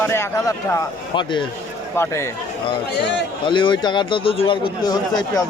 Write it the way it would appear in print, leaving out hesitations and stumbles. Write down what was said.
1000 টাকা। পাটে? পাটে। আচ্ছা, তাহলে ওই টাকাটা তো জোগাড় করতে হচ্ছে এই পেঁয়াজ।